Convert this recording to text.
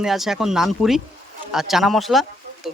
আছে এখন নানপুরি আর চানা মশলা। তো।